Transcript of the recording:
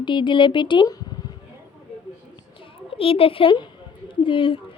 জিলেপিটি। এই দেখেন যে।